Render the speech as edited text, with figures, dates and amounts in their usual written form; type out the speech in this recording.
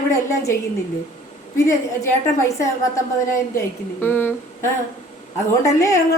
ഇവിടെ എല്ലാം ചെയ്യുന്നില്ലേ? പിന്നെ ചേട്ടൻ പൈസ 19,000 രൂപ അയക്കുന്നില്ലേ? ആ, അതുകൊണ്ടല്ലേ ഞങ്ങൾ.